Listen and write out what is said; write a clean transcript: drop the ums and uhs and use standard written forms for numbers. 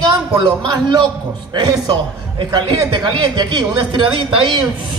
Por los más locos. Eso, es caliente, caliente aquí, una estiradita ahí.